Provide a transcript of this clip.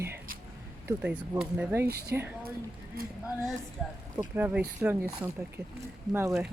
Tutaj jest główne wejście. Po prawej stronie są takie małe.